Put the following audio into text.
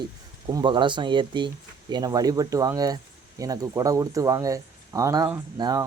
கும்ப கலசம் ஏற்றி என்னை வழிபட்டு வாங்க, எனக்கு கொடை கொடுத்து வாங்க. ஆனால் நான்.